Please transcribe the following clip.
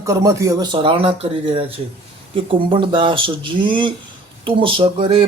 કર્મથી હવે સરાહના કરી રહ્યા છે કે કુંભનદાસજી, તુમ સગરે.